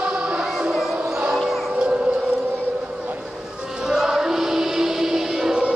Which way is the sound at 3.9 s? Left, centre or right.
Centre.